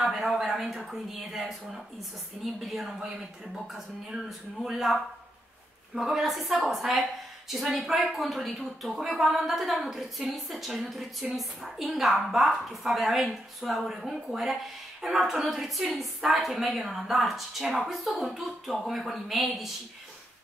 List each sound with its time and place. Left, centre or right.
0.0 s a woman's voice: centre